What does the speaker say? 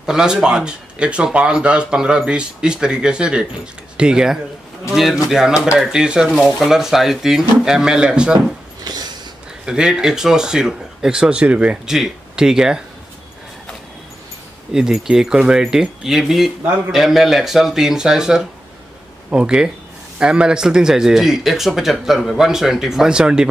Plus 5, 105, 10, 15, 20 इस तरीके से रेट है इसके। ठीक है। ये लुधियाना वैरायटी है sir, 9 colour, size 3, M L XL, rate 180 रुपये। 180 रुपये। जी। ठीक है। ये देखिए एक और वैरायटी, ये भी M L XL 3 size sir. Okay, M L XL 3 size है जी, 175 रुपये, 175।